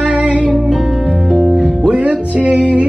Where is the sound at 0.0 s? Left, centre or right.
Right.